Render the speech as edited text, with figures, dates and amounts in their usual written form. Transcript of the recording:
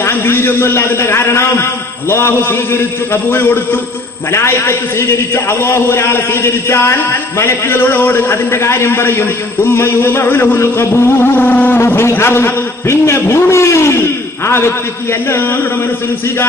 ഗാംഭീര്യമൊന്നുമല്ല അതിന്റെ കാരണം. അള്ളാഹു സ്വീകരിച്ചു, കബൂൽ കൊടുത്തു. മലായിക്കത്ത് സ്വീകരിച്ച അള്ളാഹു ഒരാളെ സ്വീകരിച്ചാൽ മലക്കുകളോട് അതിന്റെ കാര്യം പറയും. പിന്നെ ഭൂമിയിൽ ആ വ്യക്തിക്ക് എല്ലാവരുടെ മനസ്സിലും സ്വീകാര്യം.